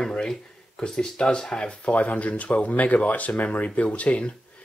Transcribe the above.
Memory, because this does have 512 megabytes of memory built in.